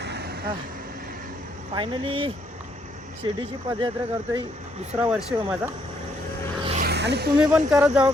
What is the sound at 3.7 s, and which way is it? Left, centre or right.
Speech, centre.